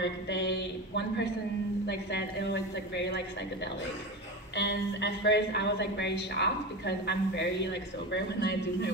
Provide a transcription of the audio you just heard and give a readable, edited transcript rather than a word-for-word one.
One person like said, oh, it's like very like psychedelic. And at first I was like very shocked because I'm very like sober when I do my